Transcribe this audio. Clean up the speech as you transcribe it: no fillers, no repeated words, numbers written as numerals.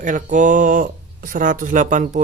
Elko 180.